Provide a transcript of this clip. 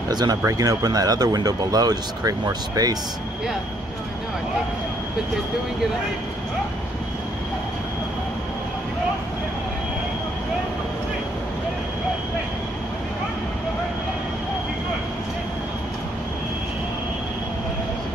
As they're not breaking open that other window below, just to create more space. Yeah, no, I know. I think, but they're doing it on the.